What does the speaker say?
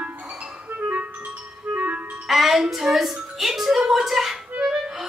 And toes into the water.